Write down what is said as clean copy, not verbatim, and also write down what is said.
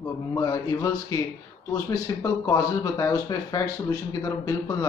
Evils के, तो उसमें सिंपल कॉजेज बताएं, उसमें फैक्ट सोल्यूशन की तरफ बिल्कुल ना।